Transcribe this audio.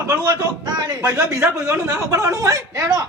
ભણવું હોય તો તાણી. ભાઈઓ બીજા ભાઈઓનું ના સાંભળવાનું હોય. લેડો.